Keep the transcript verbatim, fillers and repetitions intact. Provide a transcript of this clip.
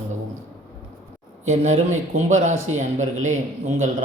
என் அருமை கும்பராசி அன்பர்களே, உங்கள்.